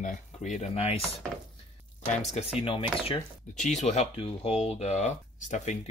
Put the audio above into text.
Create a nice Clams Casino mixture. The cheese will help to hold the stuffing.